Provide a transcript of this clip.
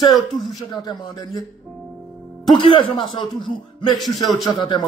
Se yo toujou chante antèman an dènye? Pou ki rezon ma sè yo toujou make sure se yo ki chante antèman?